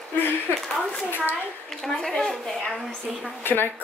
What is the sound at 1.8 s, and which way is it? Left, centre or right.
Speech, centre.